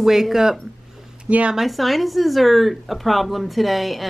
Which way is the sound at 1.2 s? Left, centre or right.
Right.